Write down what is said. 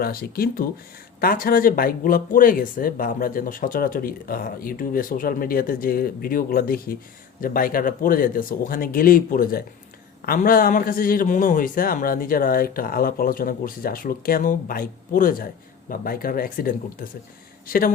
আসি। কিন্তু তাছাড়া যে বাইকগুলো পড়ে গেছে বা আমরা যেন সচরাচর ইউটিউবে সোশ্যাল মিডিয়াতে যে ভিডিওগুলো দেখি যে বাইকাররা পড়ে যাইতেছে, ওখানে গেলেই পড়ে যায়। আমার কাছে যেটা মনে হয়েছে, আমরা নিজেরা একটা আলাপ আলোচনা করছি যে আসলে কেন বাইক পড়ে যায় বা বাইকাররা অ্যাক্সিডেন্ট করতেছে, সেটা।